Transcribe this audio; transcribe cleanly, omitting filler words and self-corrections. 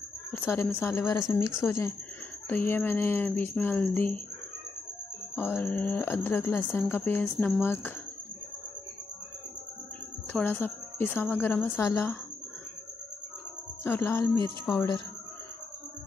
और सारे मसाले वगैरह इसमें मिक्स हो जाएं। तो ये मैंने बीच में हल्दी और अदरक लहसुन का पेस्ट, नमक, थोड़ा सा पिसा हुआ गरम मसाला और लाल मिर्च पाउडर।